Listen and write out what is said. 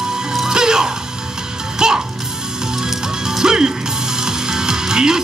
せやはっ。